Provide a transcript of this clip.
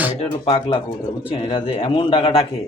এটা হলো পাগলা কবুতর, বুঝছেন? এরা যে এমন ডাকা ডাকে।